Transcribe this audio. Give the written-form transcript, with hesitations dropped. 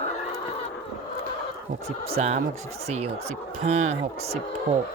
63 64 65 66.